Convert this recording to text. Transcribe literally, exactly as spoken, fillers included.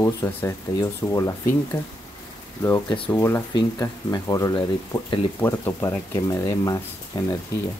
Uso es este, yo subo la finca, luego que subo la finca mejoro el helipuerto para que me dé más energía.